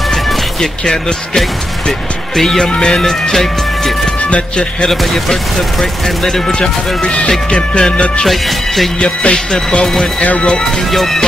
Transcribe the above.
You can't escape it. Be a man and take it. Snatch your head over your vertebrae and let it with your arteries shake and penetrate. In your face and bow and arrow in your